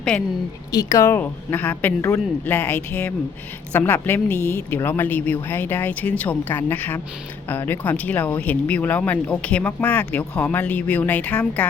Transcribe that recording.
เป็น Eagle นะคะ เป็นรุ่น Rare Item สำหรับเล่มนี้เดี๋ยวเรามารีวิวให้ได้ชื่นชมกันนะคะ ด้วยความที่เราเห็นวิวแล้วมันโอเคมากๆ เดี๋ยวขอมารีวิวในท่ามกลาง